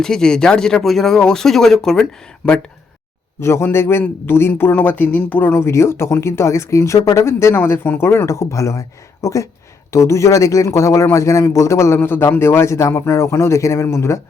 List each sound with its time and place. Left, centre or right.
0.0 s speech: centre
3.4 s speech: left